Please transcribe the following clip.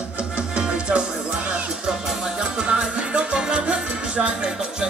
ไอ้เจ้าไม่ว่าพี่เพราะป่ามายังตัวตายพี่น้องบอกลาท่านผู้ชายไม่ต้องใช้